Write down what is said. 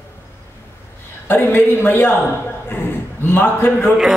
अरे मेरी मैया माखन रोटी।